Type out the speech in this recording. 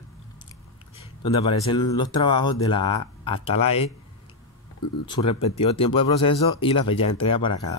Donde aparecen los trabajos de la A hasta la E, su respectivo tiempo de proceso y la fecha de entrega para cada.